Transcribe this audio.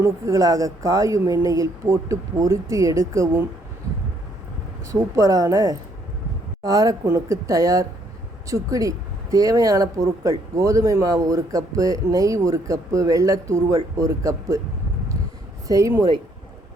துணுக்குகளாக காயும் எண்ணெயில் போட்டு பொரித்து எடுக்கவும். சூப்பரான காரக்குணுக்கு தயார். சுக்குடி தேவையான பொருட்கள்: கோதுமை மாவு 1 கப்பு, நெய் 1 கப்பு, வெள்ளை துருவல் 1 கப்பு. செய்முறை.